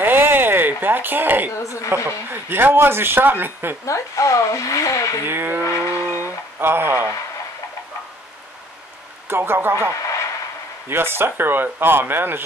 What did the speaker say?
Hey, Becky! That wasn't me. Yeah, it was. You shot me. No? Oh. You. Go, go, go, go. You got stuck or what? Oh man, it's